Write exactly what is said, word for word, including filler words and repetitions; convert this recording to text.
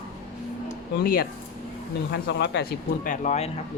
ความละเอียด พันสองร้อยแปดสิบคูณแปดร้อย นะครับ